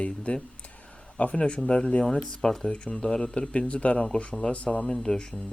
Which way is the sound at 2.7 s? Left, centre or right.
Left.